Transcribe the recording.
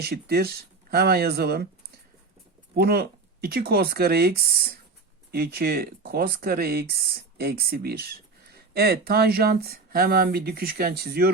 Eşittir. Hemen yazalım. Bunu 2 cos kare x 2 cos kare x eksi 1. Evet, tanjant, hemen bir dik üçgen çiziyorum.